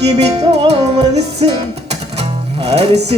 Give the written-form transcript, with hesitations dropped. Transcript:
Gibi doğmalısın. Arası.